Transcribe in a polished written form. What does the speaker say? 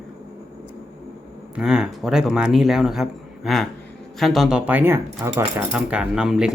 พอได้ประมาณนี้แล้วนะครับ ขั้นตอนต่อไปเนี่ยเราก็จะทำการนำเหล็ก